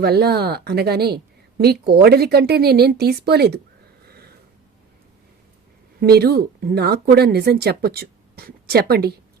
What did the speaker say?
వల్ల అనగానే, మీ కోడలి కంటే నేనేం తీసిపోలేదు, మీరు నాకు కూడా నిజం చెప్పొచ్చు, చెప్పండి.